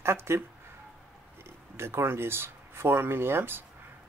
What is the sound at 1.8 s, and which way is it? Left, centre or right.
Speech, right.